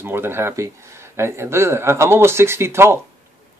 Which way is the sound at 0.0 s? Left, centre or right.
Right.